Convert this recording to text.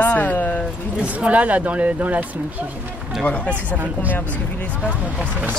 Ils seront là dans la semaine qui vient. Voilà. Parce que ça fait combien? Parce que vu l'espace, on pensait.